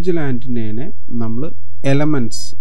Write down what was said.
ആൻറ്റിനേനെ നമ്മൾ എലമെൻറ്റ്സ്.